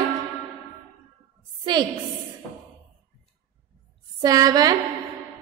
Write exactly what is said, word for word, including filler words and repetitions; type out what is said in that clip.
Six, seven.